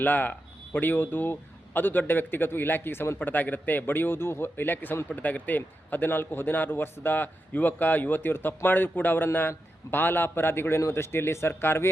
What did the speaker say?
ಹೊಡೆಯೋದು ಅದು ದೊಡ್ಡ ವ್ಯಕ್ತಿಗತ ಇಲಾಖೆಗೆ ಸಂಬಂಧಪಟ್ಟದಾಗಿರುತ್ತೆ, ಬಡಿಯೋದು ಇಲಾಖೆಗೆ ಸಂಬಂಧಪಟ್ಟದಾಗಿರುತ್ತೆ. 14-16 ವರ್ಷದ ಯುವಕ ಯುವತಿಯರು ತಪ್ಪು ಮಾಡಿದ್ರು ಕೂಡ ಅವರನ್ನು ಬಾಲ ಅಪರಾಧಿಗಳು ಎನ್ನುವ ದೃಷ್ಟಿಯಲ್ಲಿ ಸರ್ಕಾರವೇ.